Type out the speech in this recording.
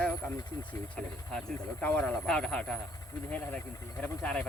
হোক, আমি চিনছি ওই ছেলেকে। হ্যাঁ, চিনছি। টাওয়ার আলা। হ্যাঁ হ্যাঁ হ্যাঁ, ওই যে হেরা কিনছি, হেরা বলছে 2.5।